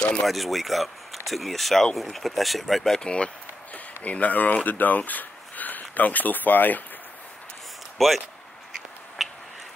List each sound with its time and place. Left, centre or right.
0.0 s speech: centre
0.3 s speech: centre
3.0 s speech: centre
3.7 s speech: left
8.0 s speech: centre
9.2 s a sound: centre